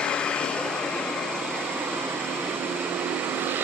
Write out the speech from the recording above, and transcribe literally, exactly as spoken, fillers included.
(no speech)